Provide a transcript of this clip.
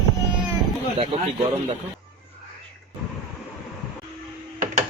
দেখো কি গরম, দেখো।